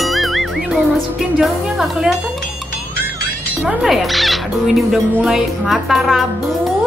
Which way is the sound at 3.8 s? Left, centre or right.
Centre.